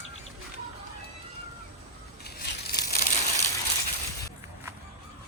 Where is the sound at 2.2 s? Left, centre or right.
Left.